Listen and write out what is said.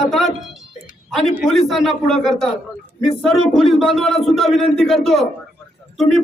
जातात आणि पोलिसांना पुढं करतात. मी सर्व पोलीस बांधवांना सुद्धा विनंती करतो, तुम्ही.